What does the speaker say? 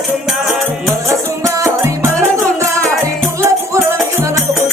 మదన సుందారి మదన సుందారి పుల్ల కూరల మీద నాకు.